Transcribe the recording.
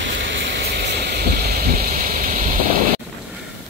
(no speech)